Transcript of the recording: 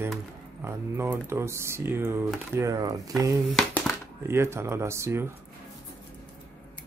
Another seal here again, yet another seal.